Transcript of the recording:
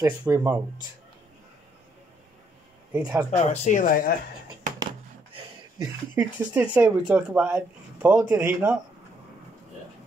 This remote. It has. All right, see you later. You just did say we talk about it. Paul, did he not? Yeah.